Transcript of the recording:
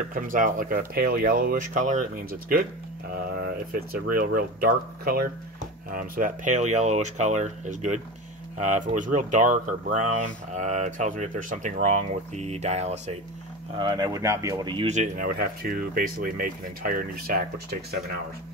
It comes out like a pale yellowish color, it means it's good. If it's a real, real dark color, so that pale yellowish color is good. If it was real dark or brown, it tells me that there's something wrong with the dialysate, and I would not be able to use it, and I would have to basically make an entire new sack, which takes 7 hours.